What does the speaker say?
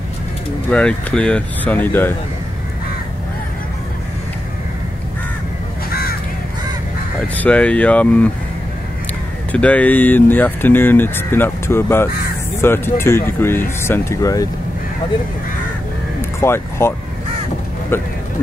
Very clear sunny day. I'd say today in the afternoon it's been up to about 32 degrees centigrade. Quite hot, but